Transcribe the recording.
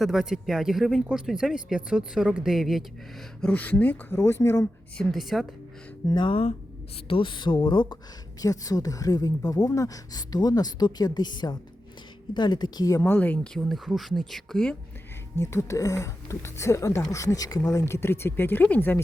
25 гривень коштують замість 549. Рушник розміром 70 на 140, 500 гривень бавовна 100 на 150. І далі такі є маленькі у них рушнички. Ні, тут це, да, рушнички маленькі 35 гривень замість.